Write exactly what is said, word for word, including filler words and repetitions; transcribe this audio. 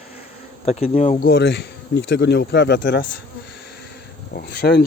Takie nieugory, nikt tego nie uprawia teraz. O, wszędzie.